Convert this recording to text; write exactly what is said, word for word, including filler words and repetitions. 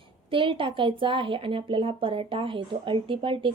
तेल टाकायचं आहे आणि आपल्याला हा पराठा आहे तो अल्टीपाल्टी.